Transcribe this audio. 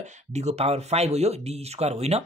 डीको power 5 हो यो, D square होइन।